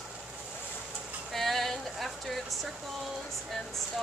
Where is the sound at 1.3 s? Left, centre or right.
Centre.